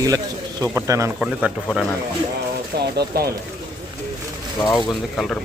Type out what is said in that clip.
Deluxe super 10 అనుకోండి, 34 అని అనుకోండి. లావుగా ఉంది, కలర్.